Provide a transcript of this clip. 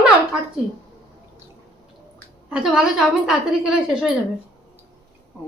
না, আমি খাচ্ছি। এত ভালো চাউমিন তাড়াতাড়ি খেলে শেষ হয়ে যাবে।